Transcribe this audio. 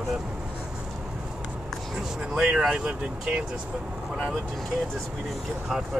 And then later I lived in Kansas, but when I lived in Kansas, we didn't get hot fudge.